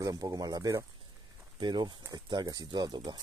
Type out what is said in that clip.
Un poco más la pera, pero está casi toda tocada.